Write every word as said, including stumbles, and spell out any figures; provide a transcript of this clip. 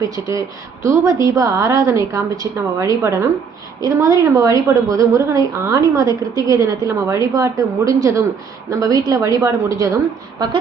வச்சுட்டு தூப தீப ஆராதனை காமிச்சிட்டு நம்ம வழிபடணும். இது மாதிரி நம்ம வழிபடும் போது முருகனை ஆனி மாத கிருத்திகை தினத்தில் நம்ம வழிபாட்டு முடிஞ்சதும், நம்ம வீட்டில் வழிபாடு முடிஞ்சதும் பக்கத்து.